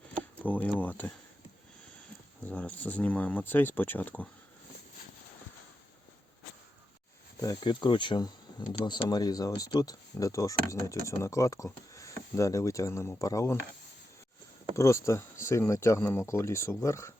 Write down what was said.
Повоювати. Зараз знімаємо цей спочатку. Так, відкручуємо два саморіза ось тут, для того, щоб зняти цю накладку. Далі витягнемо поролон. Просто сильно тягнемо колісу вверх.